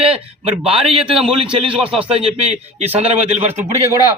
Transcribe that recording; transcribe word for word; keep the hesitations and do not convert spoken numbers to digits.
మరి భారీ ఎత్తున మూల్యం చెల్లించుకోవాల్సి వస్తుందని చెప్పి ఈ సందర్భంగా తెలియపరుస్తుంది. ఇప్పటికే కూడా.